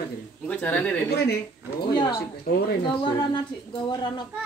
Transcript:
Engko jarane rene. Rene. Oh, iya sip. Oh, rene. Gawa rono.